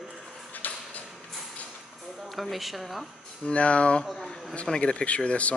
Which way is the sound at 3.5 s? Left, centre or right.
Left.